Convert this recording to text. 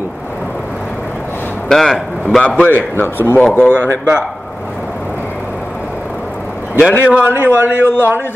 Nah, sebab apa? Nak sembah ke orang hebat. Jadi hak ni waliullah ni.